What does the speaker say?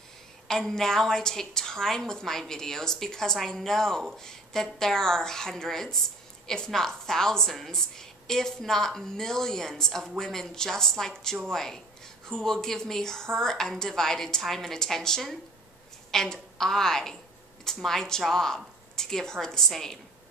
And now I take time with my videos because I know that there are hundreds, if not thousands, if not millions of women just like Joy who will give me her undivided time and attention, and it's my job to give her the same.